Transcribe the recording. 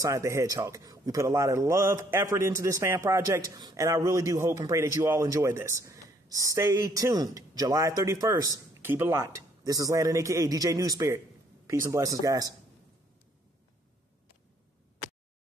Sonic the Hedgehog. We put a lot of love, effort into this fan project, and I really do hope and pray that you all enjoy this. Stay tuned. July 31st. Keep it locked. This is Landon, aka DJ New Spirit. Peace and blessings, guys.